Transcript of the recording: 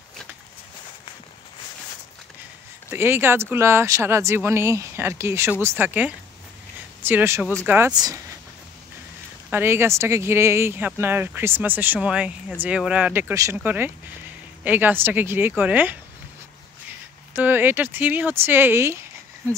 তো এই গাছগুলা সারা জীবনই আর কি সবুজ থাকে, চিরসবুজ গাছ। আর এই গাছটাকে ঘিরেই আপনার ক্রিসমাসের সময় যে ওরা ডেকোরেশন করে, এই গাছটাকে ঘিরেই করে। তো এটার থিমই হচ্ছে এই।